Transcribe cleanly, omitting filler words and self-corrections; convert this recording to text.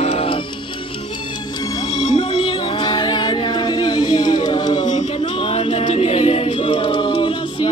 No niego que te quería y que no te estoy queriendo. Mira si.